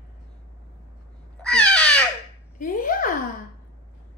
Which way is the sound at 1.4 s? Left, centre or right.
Centre.